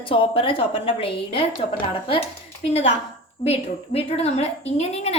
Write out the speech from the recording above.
ചോപ്പറിന്റെ blade, ചോപ്പറിന്റെ അടപ്പ്, പിന്നെ ദാ ബീട്രൂട്ട് നമ്മൾ ഇങ്ങനെ ഇങ്ങനെ.